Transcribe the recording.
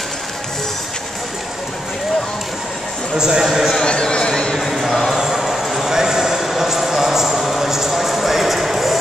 We zijn bezig met de tweede finale. De vijfde tot de laatste plaats voor de places 5 to 8.